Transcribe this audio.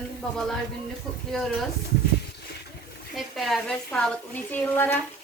Babalar Günü'nü kutluyoruz. Hep beraber sağlıklı nice yıllara.